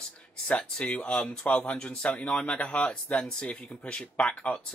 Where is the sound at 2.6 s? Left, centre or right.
Left.